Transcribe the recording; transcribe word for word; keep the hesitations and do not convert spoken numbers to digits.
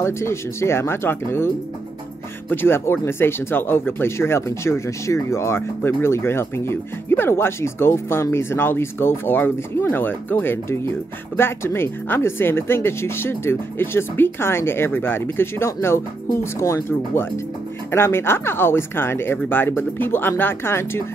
Politicians. Yeah, am I talking to who? But you have organizations all over the place. You're helping children. Sure you are, but really you're helping you. You better watch these GoFundMes and all these Go or these, you know what? Go ahead and do you. But back to me. I'm just saying the thing that you should do is just be kind to everybody, because you don't know who's going through what. And I mean, I'm not always kind to everybody, but the people I'm not kind to,